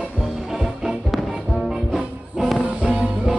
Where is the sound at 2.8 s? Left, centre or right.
Centre.